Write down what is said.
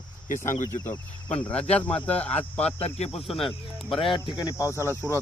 हे सांगू इच्छितो. पण राज्यात मात्र आज 5 तारखेपासून बऱ्याच ठिकाणी पावसाला सुरुवात.